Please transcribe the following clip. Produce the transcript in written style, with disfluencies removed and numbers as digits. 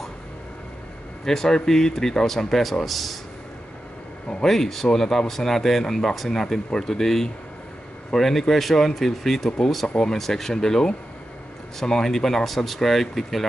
SRP 3,000 pesos. Okay, so natapos na natin unboxing natin for today. For any question, feel free to post sa comment section below. Sa mga hindi pa nakasubscribe, click nyo lang.